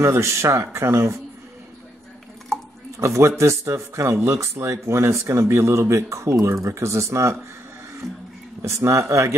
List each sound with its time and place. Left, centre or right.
0.0 s speech: right
3.0 s speech: right
8.6 s speech: right